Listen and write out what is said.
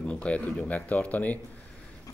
Munkahelyet tudjunk megtartani.